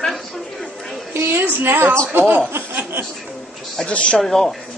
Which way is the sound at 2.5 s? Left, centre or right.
Right.